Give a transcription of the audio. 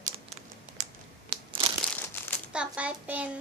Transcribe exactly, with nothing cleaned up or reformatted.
ต่อไปเป็น